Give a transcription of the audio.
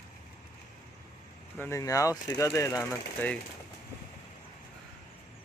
ನೋಡಿ, ಯಾವ ಸಿಗೋದೇ ಇಲ್ಲ ಅನ್ನೋದು ಕೈಗೆ.